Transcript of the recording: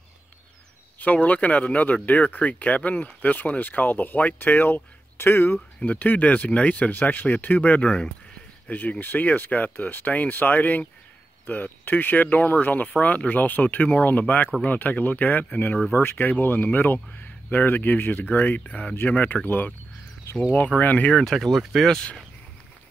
So we're looking at another Deer Creek cabin. This one is called the Whitetail 2, and the 2 designates that it's actually a two-bedroom. As you can see, it's got the stained siding, the two shed dormers on the front. There's also two more on the back we're going to take a look at, and then a reverse gable in the middle there that gives you the great geometric look. So we'll walk around here and take a look at this.